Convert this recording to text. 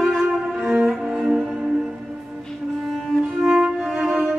(no speech)